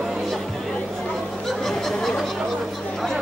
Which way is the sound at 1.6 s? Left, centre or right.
Centre.